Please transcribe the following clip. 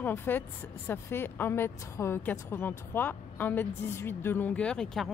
En fait, ça fait 1,83 m, 1,18 m de longueur et 40